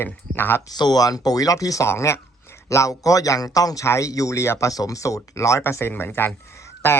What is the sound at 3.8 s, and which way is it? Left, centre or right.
Speech, left.